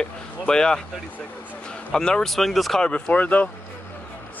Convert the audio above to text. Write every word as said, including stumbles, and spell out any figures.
But yeah, I've never swinged this car before though.